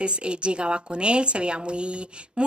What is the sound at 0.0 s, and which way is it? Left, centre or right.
A woman's voice, right.